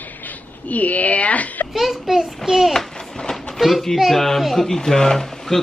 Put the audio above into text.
Yeah. Fish biscuits. Cookie time, cookie time.